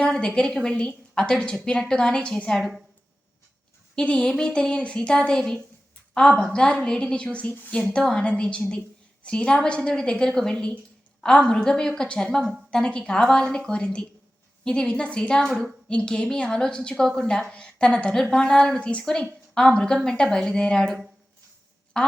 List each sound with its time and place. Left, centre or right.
0.1 s a woman's voice: centre
2.6 s a woman's voice: centre
3.9 s a woman's voice: centre